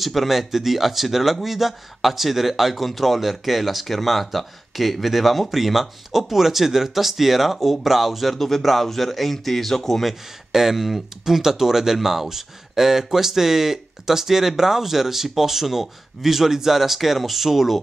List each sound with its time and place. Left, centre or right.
0.0 s speech: centre
10.5 s speech: centre